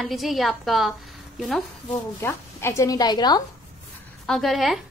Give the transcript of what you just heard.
मान लीजिए ये आपका वो हो गया HNE diagram अगर है।